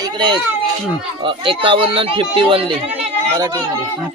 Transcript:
इकडे 51 51 लिह मराठीमध्ये.